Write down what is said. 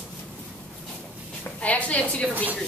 I actually have two different beakers.